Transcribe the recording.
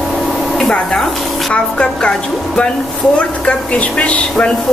बादाम, half cup काजू, 1/4 cup किशमिश, 1/4।